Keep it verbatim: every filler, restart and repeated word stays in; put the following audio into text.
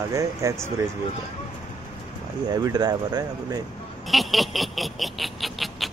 आ गए express way पे। भाई हैवी ड्राइवर है अपने।